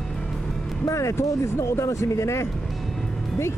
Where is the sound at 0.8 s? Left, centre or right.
Left.